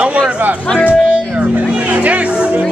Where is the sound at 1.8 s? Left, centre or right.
Right.